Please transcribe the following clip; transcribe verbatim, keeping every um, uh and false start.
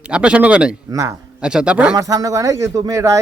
আপনার সামনে কয় নাই? না। আচ্ছা, তারপরে? আমার সামনে কয় নাই, কিন্তু মেয়েটা।